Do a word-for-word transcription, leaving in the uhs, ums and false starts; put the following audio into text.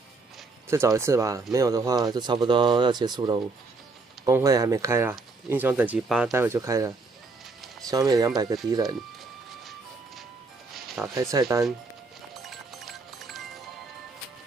再找一次吧，没有的话就差不多要结束喽。公会还没开啦，英雄等级八，待会就开了。消灭两百个敌人，打开菜单。